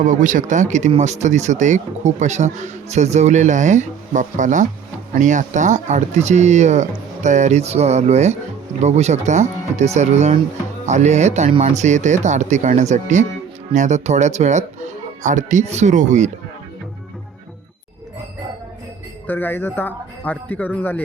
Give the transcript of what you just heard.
बघू शकता किती मस्त दिसत आहे, खूप अशा सजवलेलं आहे बाप्पाला. आणि आता आरतीची तयारी चालू आहे. बघू शकता इथे सर्वजण आले आहेत आणि माणसं येत आहेत आरती करण्यासाठी. आणि आता थोड्याच वेळात आरती सुरू होईल. तर गाईज, आता आरती करून झाली.